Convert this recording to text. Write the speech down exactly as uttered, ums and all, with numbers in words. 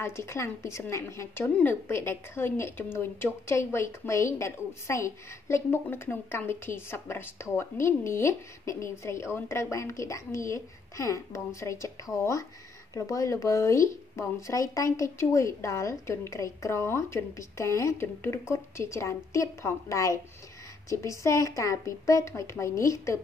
ជាខ្លាំងពីសំណាក់មហាជន នៅពេលដែលឃើញអ្នកជំនួញជោគជ័យវ័យក្មេងដែលឧស្សាហ៍លេចមុខនៅក្នុងកម្មវិធីសប្បុរសធម៌នានា។ អ្នកនាងស្រីអូនត្រូវបានគេដាក់ងារថាបងស្រីចិត្តធម៌ល្វើយល្វើយ បងស្រីតែងតែជួយដល់ជនក្រីក្រ ជនពិការ ជនទុគ៌តជាច្រើនទៀតផងដែរ។ ជាពិសេសកាលពីពេលថ្មីៗនេះទើប